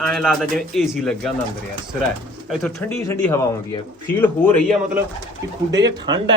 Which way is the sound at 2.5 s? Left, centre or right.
Centre.